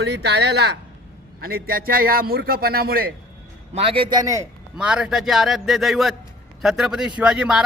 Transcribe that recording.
टाळ्याला आणि त्याच्या ह्या मूर्खपणामुळे मागे त्याने महाराष्ट्राचे आराध्य दैवत छत्रपती शिवाजी महाराज.